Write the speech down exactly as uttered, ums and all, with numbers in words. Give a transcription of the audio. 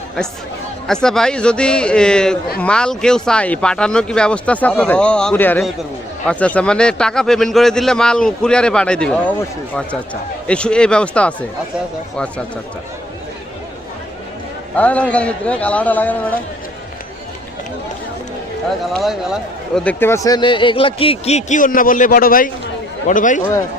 আচ্ছা- আচ্ছা ভাই, যদি এ, মাল কেউ চাই পাঠানোর কি ব্যবস্থা আছে আপনাদের কুরিয়ারে? আচ্ছা আচ্ছা, মানে টাকা পেমেন্ট করে দিলে মাল কুরিয়ারে পাঠাই দিবেন? অবশ্যই। আচ্ছা আচ্ছা, এই সু- এই ব্যবস্থা আছে। আচ্ছা আচ্ছা। ও আচ্ছা আচ্ছা আচ্ছা। হ্যাঁ, কালাটা লাগে না ম্যাডাম? হ্যাঁ, কালা লাগে কালা। ও দেখতে পাচ্ছেন, এ- এগুলা কি কি কি ওড়না বললে বড় ভাই? বড় ভাই?